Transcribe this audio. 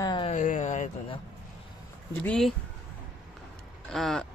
I don't know. The B.